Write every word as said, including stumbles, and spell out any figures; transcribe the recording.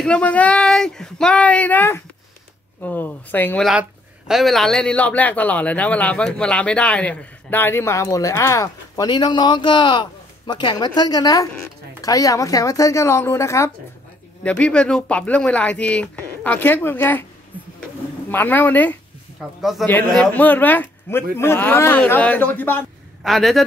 แล้วมึงไงไม่นะ โอ้เซ็งเวลาเฮ้ยเวลาเล่นนี่รอบแรกตลอดเลยนะเวลาเวลาไม่ได้เนี่ย ได้นี่มาหมดเลยอ้าววันนี้น้องๆก็มาแข่ง battle กันนะ ใครอยากมาแข่ง battle ก็ลองดูนะครับ เดี๋ยวพี่ไปดูปรับเรื่องเวลาอีกทีเอาเค้กเป็นไง มันไหมวันนี้ ครับก็สนุก เย็น เลยครับ มืดไหม มืดมืด มืด มากครับ เลย จะโดนที่บ้าน อ่าเดี๋ยวจะ